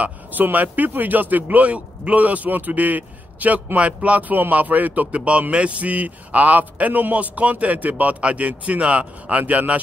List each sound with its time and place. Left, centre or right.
0.0 s speech: right